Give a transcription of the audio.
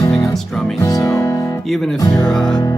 Thing on strumming, so even if you're a